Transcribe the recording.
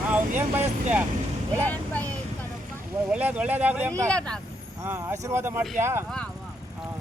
ಅವ್ರು ಏನು ಬಯಸ್ತೀಯ? ಏನ್ ಭಯ ಐತದಪ್ಪ? ಒಳ್ಳೇದಾಗ್ಲಿ ಅಂತ. ಒಳ್ಳೇದಾಗ್ಲಿ. ಹಾಂ, ಆಶೀರ್ವಾದ ಮಾಡ್ತೀಯಾ? ವಾ ವಾ. ಹಾಂ.